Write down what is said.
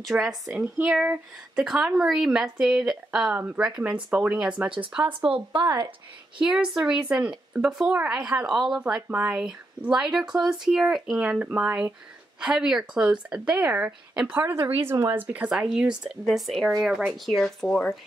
Dress in here. The KonMari method recommends folding as much as possible, but here's the reason. Before, I had all of like my lighter clothes here and my heavier clothes there, and part of the reason was because I used this area right here for